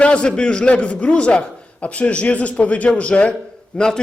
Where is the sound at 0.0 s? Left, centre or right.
Left.